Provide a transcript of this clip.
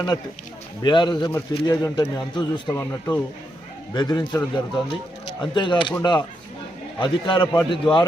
BRS మరి తిరిగేది ఉంటే మేము అంతు చూస్తామన్నట్టు బెదిరించడం జరుగుతుంది. అంతేకాకుండా అధికార పార్టీ ద్వారా.